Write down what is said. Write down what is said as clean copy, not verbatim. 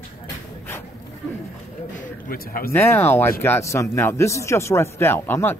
Now I've got some. Now this is just roughed out. I'm not